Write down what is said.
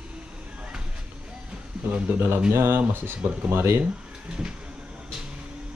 Kalau untuk dalamnya masih seperti kemarin.